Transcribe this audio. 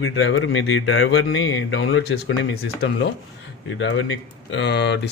Driver, మీరు ఈ డ్రైవర్ని డౌన్లోడ్ చేసుకుని మీ సిస్టంలో ఈ డ్రైవర్ని.